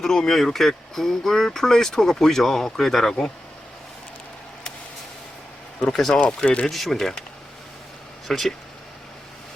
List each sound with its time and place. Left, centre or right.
0.0 s speech: centre
6.1 s speech: left
6.7 s speech: centre
8.3 s speech: centre